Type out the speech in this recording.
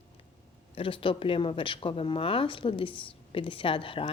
Розтоплюємо вершкове масло, десь 50 г.